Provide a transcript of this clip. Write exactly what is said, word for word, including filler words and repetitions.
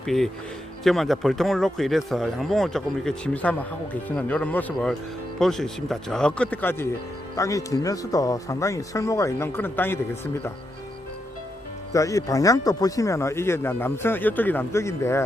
지금 이제 벌통을 놓고 이래서 양봉을 조금 이렇게 취미삼아 하고 계시는 이런 모습을 볼 수 있습니다. 저 끝에까지 땅이 길면서도 상당히 설모가 있는 그런 땅이 되겠습니다. 자, 이 방향도 보시면은 이게 남성, 이쪽이 남쪽인데.